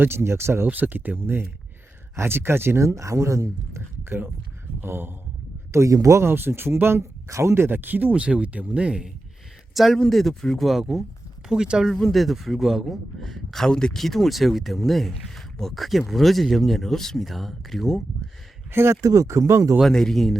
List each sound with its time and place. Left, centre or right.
0.0 s speech: right
0.7 s speech: right
4.8 s speech: right
5.7 s speech: right
6.2 s speech: right
7.5 s speech: right; by 9.0 s centre
9.7 s a man's voice: centre
10.7 s speech: centre
11.9 s a man's voice: centre
18.7 s speech: right
19.0 s speech: right
19.8 s a man's voice: centre